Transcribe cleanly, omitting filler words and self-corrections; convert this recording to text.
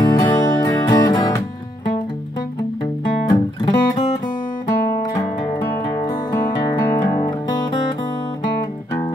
(no speech)